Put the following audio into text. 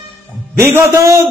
বিগত।